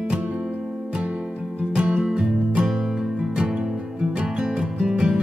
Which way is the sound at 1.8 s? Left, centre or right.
Right.